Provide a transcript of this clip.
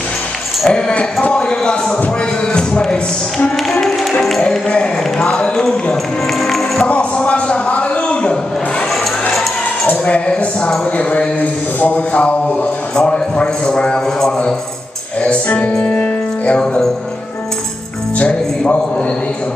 Amen. Come on and give God some praise in this place. Amen. Hallelujah. Come on, somebody say hallelujah. Amen. At this time we get ready. Before we call anointed praise around, we're going to ask Elder J.B. Bolton and Deacon.